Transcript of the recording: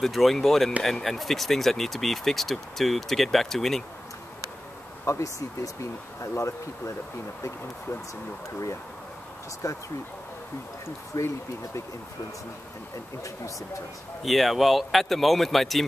The drawing board and fix things that need to be fixed to get back to winning. Obviously, there's been a lot of people that have been a big influence in your career. Just go through who's really been a big influence and introduce them to us. Yeah, well, at the moment, my team